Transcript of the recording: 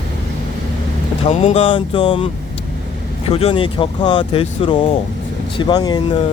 당분간 좀 교전이 격화될수록 지방에 있는